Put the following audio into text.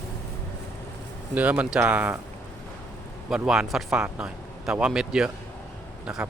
เนื้อมันจะ หวานหวานฝาดฝาดๆหน่อย แต่ว่าเม็ดเยอะ นะครับ